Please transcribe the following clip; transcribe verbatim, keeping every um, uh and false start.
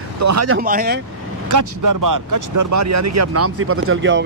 तो आज हम आए हैं कच्छ दरबार। कच्छ दरबार यानी कि अब नाम से पता चल गया होगा।